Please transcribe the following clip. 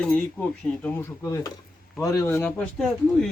І копчені, тому що коли варили на паштет, ну і.